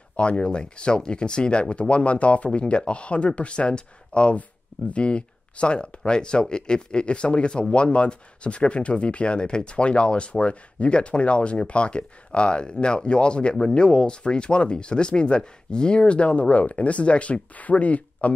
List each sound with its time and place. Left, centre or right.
0.1 s speech: left